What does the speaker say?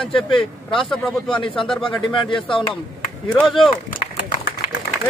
చెప్పి రాష్ట్ర ప్రభుత్వాన్ని ఈ సందర్భంగా డిమాండ్ చేస్తా ఉన్నాం. ఈరోజు.